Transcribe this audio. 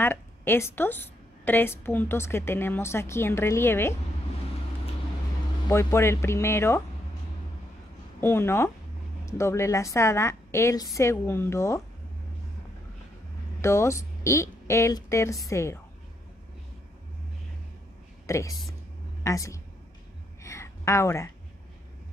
Estos tres puntos que tenemos aquí en relieve. Voy por el primero, 1, doble lazada, el segundo, 2 y el tercero, 3, así. Ahora,